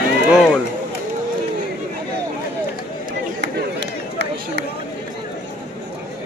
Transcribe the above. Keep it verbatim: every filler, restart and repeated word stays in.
Goal.